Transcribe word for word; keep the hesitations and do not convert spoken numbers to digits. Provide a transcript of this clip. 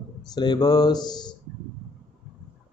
Syllabus.